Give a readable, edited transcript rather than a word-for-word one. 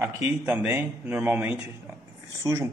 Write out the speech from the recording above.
Aqui também, normalmente, suja um